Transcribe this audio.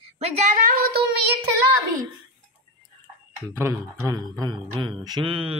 मैं जा रहा हूँ, तुम ये ठेला अभी। भ्रम भ्रम भ्रम भ्रम शिंग।